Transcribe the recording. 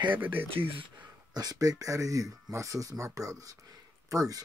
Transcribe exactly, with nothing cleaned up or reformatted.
Habit that Jesus expects out of you, my sisters, my brothers. First,